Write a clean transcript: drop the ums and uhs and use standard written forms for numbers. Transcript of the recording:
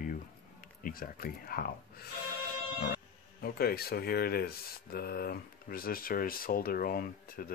You exactly how. All right. Okay, so here it is. The resistor is soldered on to the